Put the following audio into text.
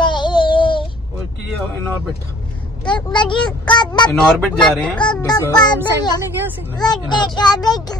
और की है इनऑर्बिट जा रहे हैं। सेंटर ने गया।